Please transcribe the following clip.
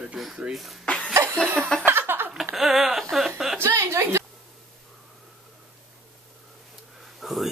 Drink 3. Jane, drink. Who